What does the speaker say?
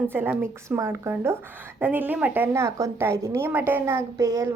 ಒಂದ್ಸಲ ಮಿಕ್ಸ್ ಮಾಡಿಕೊಂಡು ನಾನಿಲ್ಲಿ ಮಟನ್ನ ಹಾಕ್ಕೊತಾ ಇದ್ದೀನಿ. ಮಟನ್ ಬೇಯಲ್.